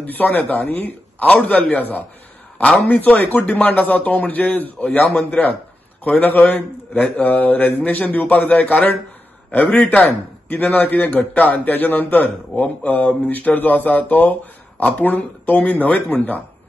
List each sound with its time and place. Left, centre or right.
0.0 s a man's voice: left
1.3 s a man's voice: left
2.6 s a man's voice: left
2.9 s a man's voice: left
6.0 s a man's voice: left
9.9 s a man's voice: left